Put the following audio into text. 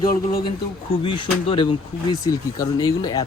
ডলগুলো কিন্তু খুবই সুন্দর এবং খুবই সিল্কি, কারণ এইগুলো।